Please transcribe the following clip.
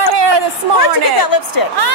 Hair this morning. Where'd you get that lipstick?